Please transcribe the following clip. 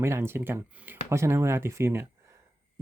ไม่ดันเช่นกัน เพราะฉะนั้นเวลาติดฟิล์มเนี่ย